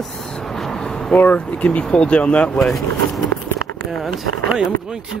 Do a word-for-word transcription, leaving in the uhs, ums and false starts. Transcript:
Or it can be pulled down that way. And I am going to